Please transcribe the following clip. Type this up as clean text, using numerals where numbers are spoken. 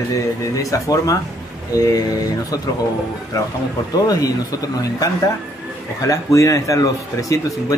De esa forma, nosotros trabajamos por todos y nosotros nos encanta. Ojalá pudieran estar los 350.